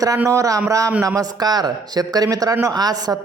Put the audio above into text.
मित्रांनो, रामराम, नमस्कार. शेतकरी मित्रांनो, आज